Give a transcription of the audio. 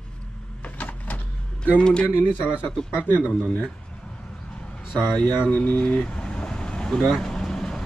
Kemudian ini salah satu partnya teman-teman ya. Sayang ini udah.